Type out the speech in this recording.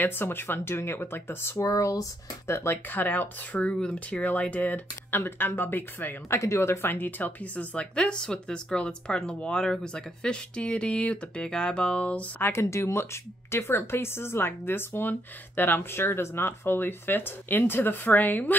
I had so much fun doing it with like the swirls that like cut out through the material I did. I'm a big fan. I can do other fine detail pieces like this with this girl that's part in the water who's like a fish deity with the big eyeballs. I can do much different pieces like this one that I'm sure does not fully fit into the frame.